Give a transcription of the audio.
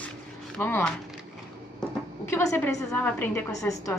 Vamos lá. O que você precisava aprender com essa situação?